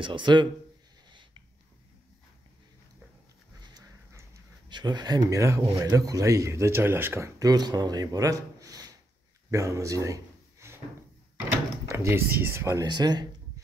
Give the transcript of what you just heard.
Shu hamma o'ng'ayli, qulay yerda joylashgan. 4 xonadan iborat. Bu yonimiz yine детский спальня si.